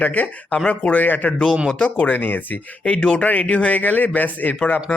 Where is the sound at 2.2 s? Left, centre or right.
Left.